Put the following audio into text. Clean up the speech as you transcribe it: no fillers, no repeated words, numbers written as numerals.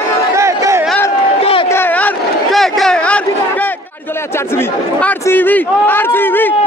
KKR KKR KKR চলে যাচ্ছে RCB RCB RCB.